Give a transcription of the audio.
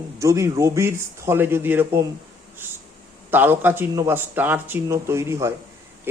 যদি রবির স্থলে যদি এরকম তারকা চিহ্ন বা স্টার চিহ্ন তৈরি হয়,